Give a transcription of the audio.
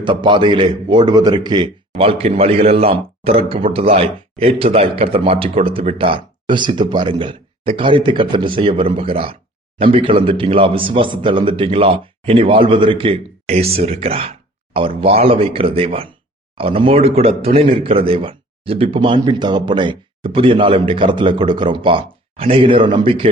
பாதையிலே ஓடுவதற்கு வாழ்க்கையின் வழிகள் எல்லாம் திறக்கப்பட்டதாய் ஏற்றதாய் கர்த்தர் மாற்றி கொடுத்து விட்டார். யோசித்து பாருங்கள், இந்த காரியத்தை கர்த்தர் செய்ய விரும்புகிறார். நம்பிக்கை இழந்துட்டீங்களா? விசுவாசத்தை இழந்துட்டீங்களா? இனி வாழ்வதற்கு இயேசு இருக்கிறார். அவர் வாழ வைக்கிற தேவன், அவர் நம்மோடு கூட துணை நிற்கிற தேவன். ஜெபிப்போம். அன்பின் தகப்பனே, இந்த புதிய நாளை உம்முடைய கரத்துல கொடுக்கிறோம்ப்பா. அநேக நேரம் நம்பிக்கை.